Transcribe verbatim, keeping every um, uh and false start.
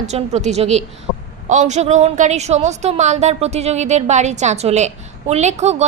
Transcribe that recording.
জন প্রতিযোগী। অংশগ্রহণকারী সমস্ত মালদার প্রতিযোগীদের বাড়ি চাঁচলে। উল্লেখ্য।